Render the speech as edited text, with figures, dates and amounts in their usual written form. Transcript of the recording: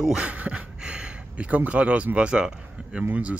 Oh, ich komme gerade aus dem Wasser. Immunsystem.